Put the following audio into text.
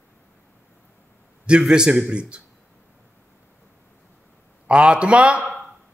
दिव्य से विपरीत। आत्मा।